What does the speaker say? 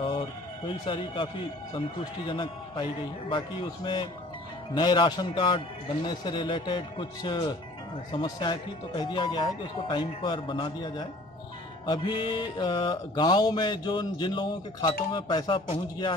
और कई सारी काफ़ी संतुष्टिजनक पाई गई है। बाकी उसमें नए राशन कार्ड बनने से रिलेटेड कुछ समस्याएं थी तो कह दिया गया है कि उसको टाइम पर बना दिया जाए। अभी गांव में जिन लोगों के खातों में पैसा पहुंच गया।